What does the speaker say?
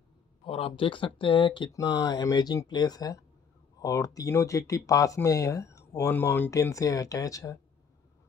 और आप देख सकते हैं कितना अमेजिंग प्लेस है। और तीनों जेटी पास में ही है, वन माउंटेन से अटैच है।